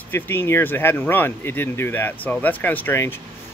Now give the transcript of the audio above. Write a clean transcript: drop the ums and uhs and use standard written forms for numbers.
15 years it hadn't run, it didn't do that. So that's kind of strange.